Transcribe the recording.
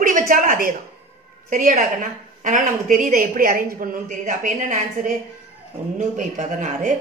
வச்சாலும் அதே தான். சரியாடா கண்ணா? அதனால் நமக்கு தெரியுதா எப்படி அரேஞ்ச் பண்ணணும்னு தெரியுது. அப்போ என்னென்ன ஆன்சரு? 1/16.